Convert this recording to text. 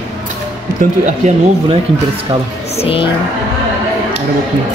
Tanto aqui é novo, né, aqui em Piracicaba. Sim. Era um pouquinho.